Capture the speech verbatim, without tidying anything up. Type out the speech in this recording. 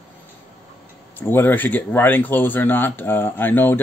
Whether I should get riding clothes or not. Uh, I know.